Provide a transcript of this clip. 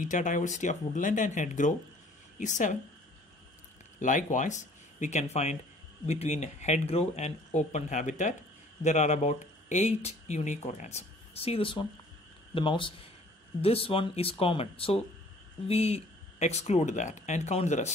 Beta diversity of woodland and hedgerow is 7. Likewise, we can find between hedgerow and open habitat, there are about 8 unique organisms. See this one, the mouse. This one is common, so we exclude that and count the rest.